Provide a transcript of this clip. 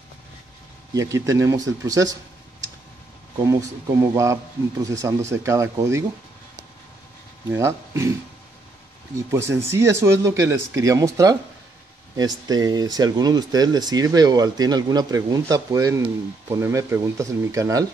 Y aquí tenemos el proceso, cómo va procesándose cada código, ¿verdad? Y pues en sí eso es lo que les quería mostrar. Si a alguno de ustedes les sirve o tiene alguna pregunta, pueden ponerme preguntas en mi canal.